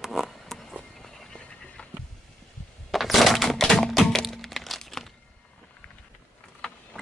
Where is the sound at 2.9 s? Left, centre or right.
Centre.